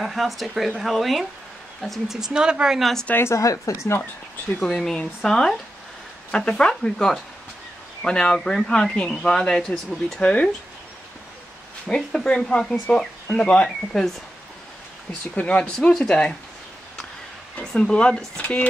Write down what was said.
Our house decorated for Halloween. As you can see, it's not a very nice day, so hopefully it's not too gloomy inside. At the front we've got 1 hour broom parking. Violators will be towed with the broom parking spot and the bike because you couldn't ride to school today. Got some blood spear.